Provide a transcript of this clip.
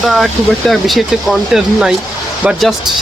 খুব একটা বেশি একটা কন্টেন্ট নাই, বাট জাস্ট।